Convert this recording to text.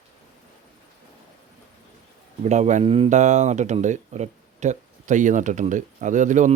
ഇവിടെ വെണ്ട നട്ടിട്ടുണ്ട്, ഒരൊറ്റ തൈ നട്ടിട്ടുണ്ട്. അത് അതിൽ.